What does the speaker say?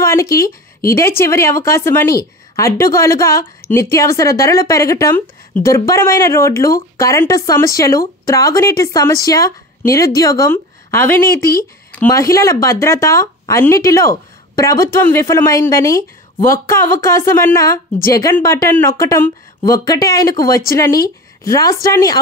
ప్రభుత్వానికి ఇదే చివరి అవకాశమని, అడ్డుగోలుగా నిత్యావసర ధరలు పెరగటం, దుర్భరమైన రోడ్లు, కరెంటు సమస్యలు, త్రాగునీటి సమస్య, నిరుద్యోగం, అవినీతి, మహిళల భద్రత అన్నిటిలో ప్రభుత్వం విఫలమైందని, ఒక్క అవకాశమన్నా జగన్ బటన్ నొక్కటం ఒక్కటే ఆయనకు వచ్చునని, రాష్ట్రాన్ని.